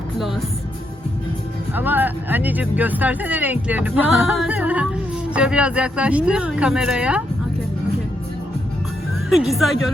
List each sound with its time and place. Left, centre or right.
1.7 s speech: centre
9.3 s speech: centre